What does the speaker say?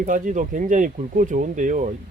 가지도 굉장히 굵고 좋은데요.